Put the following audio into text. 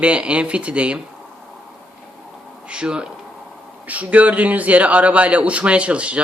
Ve Enfiti'deyim. Şu gördüğünüz yere arabayla uçmaya çalışacağım.